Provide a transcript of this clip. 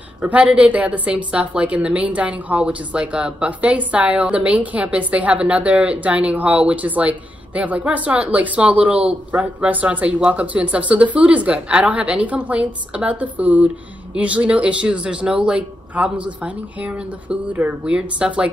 repetitive. They have the same stuff like in the main dining hall, which is like a buffet style. The main campus, they have another dining hall, which is like, they have like restaurant, like small little restaurants that you walk up to and stuff. So the food is good. I don't have any complaints about the food. Usually no issues. There's no like problems with finding hair in the food or weird stuff like